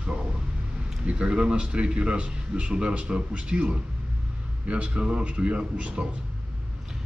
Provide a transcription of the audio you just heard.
И когда нас третий раз государство опустило, я сказал, что я устал.